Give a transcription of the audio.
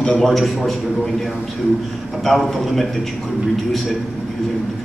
The larger sources are going down to about the limit that you could reduce it using the